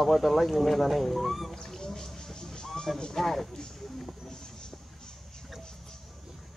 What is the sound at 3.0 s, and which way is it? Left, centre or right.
Speech, centre.